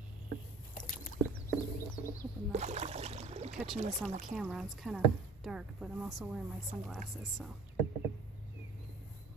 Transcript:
Hoping I'm catching this on the camera. It's kind of dark, but I'm also wearing my sunglasses, so.